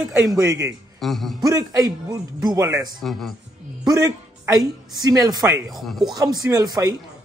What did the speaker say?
Ay Mbaye Gueye, bëreeg ay Double Less, bëreeg ay Simel Faye. Ku xam Simel Faye.